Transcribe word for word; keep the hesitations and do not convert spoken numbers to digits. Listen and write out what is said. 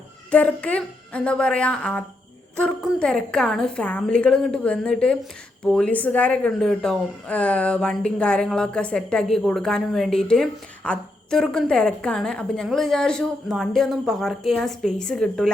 അത്രക്ക് എന്താ പറയുക, അത്രക്കും തിരക്കാണ്. ഫാമിലികൾ ഇങ്ങോട്ട് വന്നിട്ട് പോലീസുകാരൊക്കെ ഉണ്ട് കേട്ടോ, വണ്ടിയും കാര്യങ്ങളൊക്കെ സെറ്റാക്കി കൊടുക്കാനും വേണ്ടിയിട്ട്. അത്രക്കും തിരക്കാണ്. അപ്പം ഞങ്ങൾ വിചാരിച്ചു വണ്ടിയൊന്നും പാർക്ക് ചെയ്യാൻ സ്പേസ് കിട്ടില്ല.